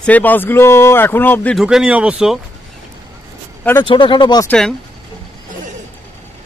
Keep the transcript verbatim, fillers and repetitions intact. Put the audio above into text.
সেই বাসগুলো এখনও অবধি ঢুকেনি অবশ্য। একটা ছোটোখাটো বাস স্ট্যান্ড।